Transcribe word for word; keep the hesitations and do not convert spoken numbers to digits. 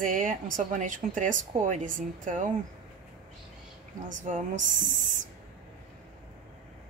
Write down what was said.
Um sabonete com três cores, então nós vamos